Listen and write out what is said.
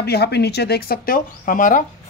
आप यहाँ पे नीचे देख सकते हो हमारा।